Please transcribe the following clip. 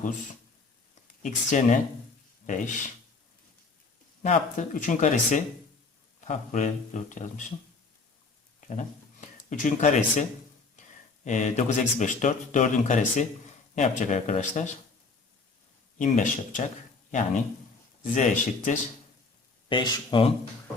9. XC ne? 5. Ne yaptı? 3'ün karesi. Ha, buraya 4 yazmışım. Şöyle. 3'ün karesi 9 eksi 5 4. 4'ün karesi ne yapacak arkadaşlar? 25 yapacak. Yani Z eşittir 5 ohm.